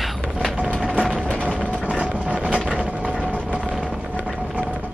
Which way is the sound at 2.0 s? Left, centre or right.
Right.